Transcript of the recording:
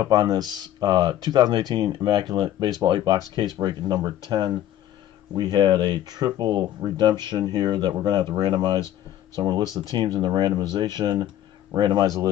Up on this 2018 Immaculate Baseball 8-box case break number 10. We had a triple redemption here that we're going to have to randomize. So I'm going to list the teams in the randomization, randomize the list.